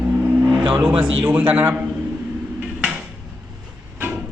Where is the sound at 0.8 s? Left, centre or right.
Centre.